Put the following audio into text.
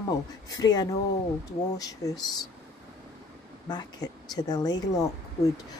frae an auld wash hoose. Mak it to the lilac wood.